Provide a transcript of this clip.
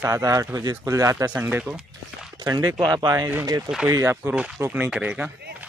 7-8 बजे खुल जाता है संडे को। संडे को आप आएंगे तो कोई आपको रोक टोक नहीं करेगा।